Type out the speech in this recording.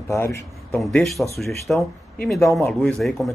Então deixe sua sugestão e me dá uma luz aí como é.